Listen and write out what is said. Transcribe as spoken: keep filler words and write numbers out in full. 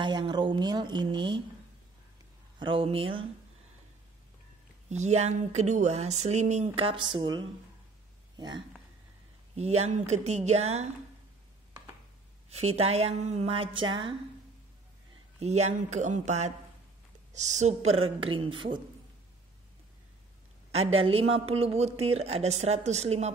Yang raw meal ini, raw meal. Yang kedua, slimming kapsul, ya. Yang ketiga, Vitayang Matcha. Yang keempat, Super Green Food. Ada lima puluh butir, ada seratus lima.